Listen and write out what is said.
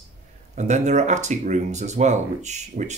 And then there are attic rooms as well, which